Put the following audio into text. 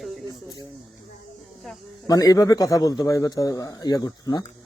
মানে এইভাবে কথা বলতো বা এভাবে ইয়া করতো না?